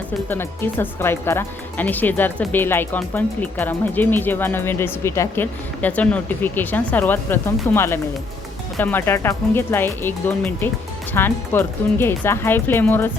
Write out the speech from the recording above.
असेल तर नक्की सबस्क्राईब करा आणि शेजारचं बेल आयकॉन पण क्लिक करा, म्हणजे मी जेव्हा नवीन रेसिपी टाकेल त्याचं नोटिफिकेशन सर्वात प्रथम तुम्हाला मिळेल. आता मटार टाकून घेतला आहे, 1-2 मिनटे छान परतून घ्यायचा, हाय फ्लेमवरच.